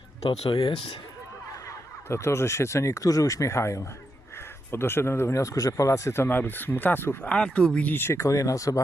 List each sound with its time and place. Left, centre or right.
2.0 s speech: left
7.3 s speech: centre
7.9 s speech: left